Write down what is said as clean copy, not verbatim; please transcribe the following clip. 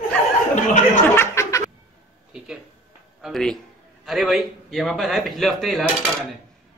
ठीक है। अब अरे भाई ये हमारे पास है पिछले हफ्ते इलाज कराने।